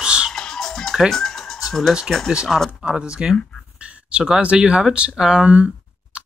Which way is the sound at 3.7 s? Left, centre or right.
Right.